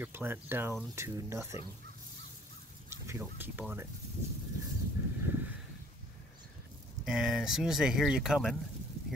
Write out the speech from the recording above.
Your plant down to nothing if you don't keep on it. And as soon as they hear you coming,